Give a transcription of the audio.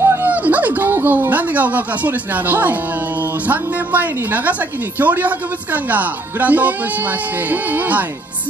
竜でなんでガオガオ？なんでガオガオか、そうですね、3年前に長崎に恐竜博物館がグランドオープンしまして、はい。す